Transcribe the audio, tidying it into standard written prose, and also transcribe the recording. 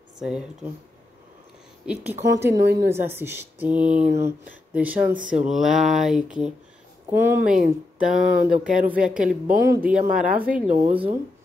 Certo? E que continue nos assistindo, deixando seu like, comentando. Eu quero ver aquele bom dia maravilhoso.